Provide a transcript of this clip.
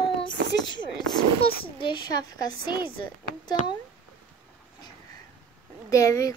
Se fosse deixar ficar cinza, então deve.